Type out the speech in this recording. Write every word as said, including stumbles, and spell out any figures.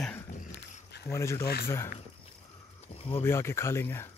वाले जो डॉग्स हैं वो भी आके खा लेंगे।